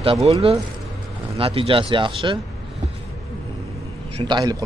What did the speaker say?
Bo'ldi. Natijasi yaxshi. Shuni taklif.